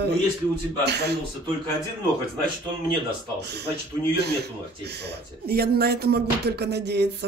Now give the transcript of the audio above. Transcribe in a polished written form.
Но если у тебя отвалился только один ноготь, значит, он мне достался. Значит, у нее нету ногтей в салате. Я на это могу только надеяться.